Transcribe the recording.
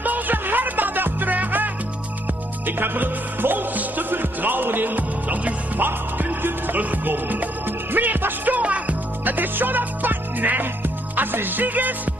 Onze Herman nog terug, hè? Ik heb er het volste vertrouwen in dat uw varkentje terugkomt. Meneer Pastoor, het is zo'n apart, hè? Als ze ziek is,